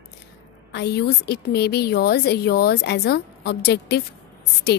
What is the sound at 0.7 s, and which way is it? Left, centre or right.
A woman's voice, left.